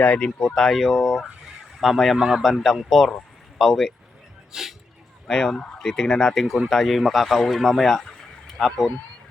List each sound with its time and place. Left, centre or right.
0.0 s speech: centre
0.3 s a man's voice: centre
4.5 s speech: centre
5.3 s a man's voice: centre